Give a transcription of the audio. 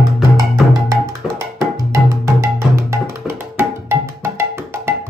(no speech)